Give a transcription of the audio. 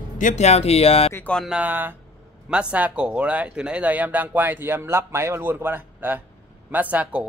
Tiếp theo thì cái con massage cổ đấy, từ nãy giờ em đang quay thì em lắp máy vào luôn các bác này. Đây, massage cổ.